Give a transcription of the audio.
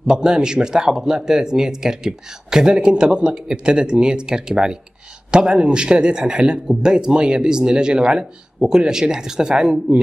بطنها مش مرتاحة وبطنها ابتدت ان هي تكركب، وكذلك انت بطنك ابتدت ان هي تكركب عليك. طبعا المشكلة ديت هنحلها بكوبايه مية بإذن الله جل وعلا، وكل الأشياء دي هتختفي.